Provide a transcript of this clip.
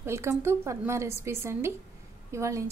Welcome to Padma recipes అండి. ఇవాళ నేను